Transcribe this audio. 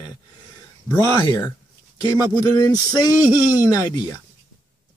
Bra here came up with an insane idea.